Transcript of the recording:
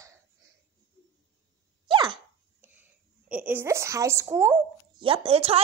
Yeah. Is this high school? Yep, it's high.